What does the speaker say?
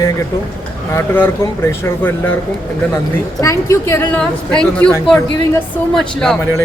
കിട്ടും. നാട്ടുകാർക്കും പ്രേക്ഷകർക്കും എല്ലാവർക്കും എന്റെ നന്ദി. Thank you, Kerala. Thank you for giving us so much love. Malayali.